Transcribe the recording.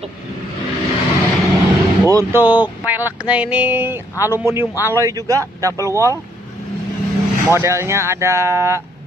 Untuk peleknya ini aluminium alloy juga, double wall. Modelnya ada.